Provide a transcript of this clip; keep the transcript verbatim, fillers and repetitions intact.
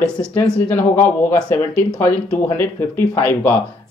Resistance reason होगा वो होगा seventeen thousand two hundred fifty five का।